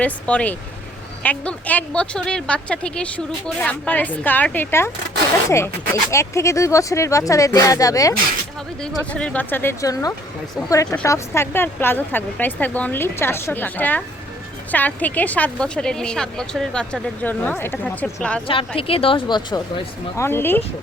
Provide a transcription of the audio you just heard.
Dress পরে একদম 1 বছরের বাচ্চা থেকে শুরু করে আম্পার স্কার্ট এটা, ঠিক আছে, 1 থেকে 2 বছরের বাচ্চাদের দেওয়া যাবে। এটা হবে 2 বছরের বাচ্চাদের জন্য। উপরে একটা টপস থাকবে আর প্লাজো থাকবে। প্রাইস থাকবে অনলি 400 টাকা। 4 থেকে 7 বছরের মেয়ে, 7 বছরের বাচ্চাদের জন্য এটা থাকছে প্লাজো। 4 থেকে 10 বছর অনলি।